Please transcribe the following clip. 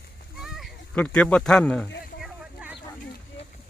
เพิ่นเก็บบ่ทันน่ะ